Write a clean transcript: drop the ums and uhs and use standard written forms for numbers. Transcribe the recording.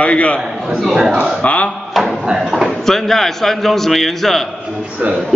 一个啊？酚酞酸中什么颜色？无色。